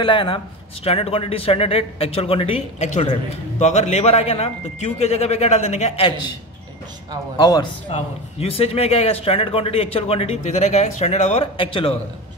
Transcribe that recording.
आया ना, standard quantity standard rate, actual quantity actual rate. तो अगर लेबर आ गया ना तो क्यू के जगह पे क्या डाल देने का, H, hours. Usage में क्या आएगा, standard quantity actual quantity, तो इधर क्या है, standard our actual our.